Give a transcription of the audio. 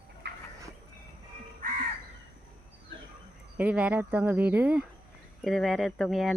இது வேற ஒருத்தவங்க வீடு, இது வேற ஒருத்தவங்க.